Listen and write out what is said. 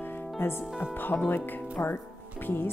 as a public art piece.